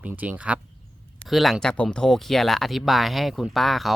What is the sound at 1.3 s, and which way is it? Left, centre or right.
Speech, centre.